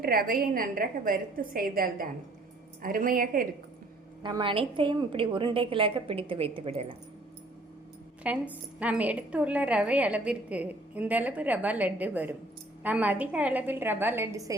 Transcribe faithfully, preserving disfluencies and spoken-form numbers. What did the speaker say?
ரவையை நன்றாக வறுத்து செய்தால்தான் அருமையாக இருக்கும். நாம் அனைத்தையும் இப்படி உருண்டைகளாக பிடித்து வைத்து விடலாம். ஃப்ரெண்ட்ஸ், நாம் எடுத்துள்ள ரவை அளவிற்கு இந்த அளவு ரவா லட்டு வரும். நாம் அதிக அளவில் ரவா லட்டு.